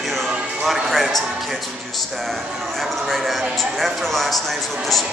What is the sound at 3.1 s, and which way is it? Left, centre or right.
A man's voice, centre.